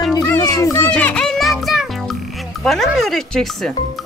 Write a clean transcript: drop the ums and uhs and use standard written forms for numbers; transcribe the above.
Anneciğim nasıl yüzecek? Bana mı öğreteceksin?